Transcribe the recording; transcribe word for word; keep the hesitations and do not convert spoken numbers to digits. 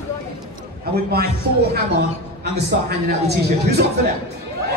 And with my Thor hammer, I'm gonna start handing out the t-shirts. Who's up for that?